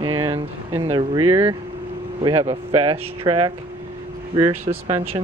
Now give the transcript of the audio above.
And in the rear, we have a FasTrac rear suspension.